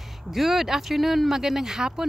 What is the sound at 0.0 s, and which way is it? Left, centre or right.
Speech, centre.